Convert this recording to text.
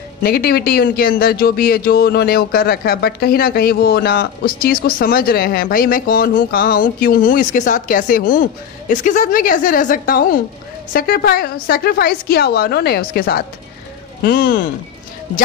Negativity उनके अंदर जो भी है, जो उन्होंने वो कर रखा है, बट कहीं ना कहीं वो ना उस चीज़ को समझ रहे हैं, भाई मैं कौन हूँ, कहाँ हूँ, क्यों हूँ, इसके साथ कैसे हूँ, इसके साथ मैं कैसे रह सकता हूँ। सेक्रीफाइस किया हुआ उन्होंने उसके साथ।